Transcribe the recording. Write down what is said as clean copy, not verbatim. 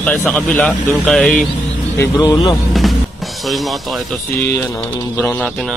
Tayo sa kabila, dun kay Bruno. So yung mga to, ito si ano, yung brown natin na.